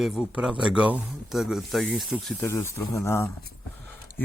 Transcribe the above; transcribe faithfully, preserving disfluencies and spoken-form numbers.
Prawego. Tego, tej instrukcji też jest trochę na.